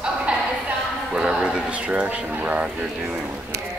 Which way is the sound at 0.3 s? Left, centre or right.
Centre.